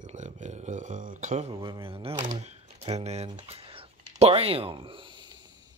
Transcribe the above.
A little bit of cover with me on that one. And then, BAM!